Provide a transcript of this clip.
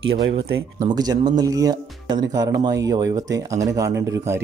ഈ അവയവത്തെ നമുക്ക് ജന്മം നൽകിയ, അതിന് കാരണമായ ഈ അവയവത്തെ അങ്ങനെ കാണേണ്ട ഒരു കാര്യം.